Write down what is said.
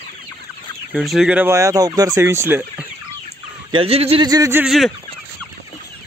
Görünüşe göre bayağı tavuklar sevinçli. Gel cili cili cili cili cili.